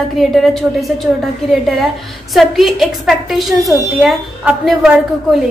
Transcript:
Creator है, छोटे से छोटा क्रिएटर है, सबकी एक्सपेक्टेशंस होती है अपने वर्क को लेकर।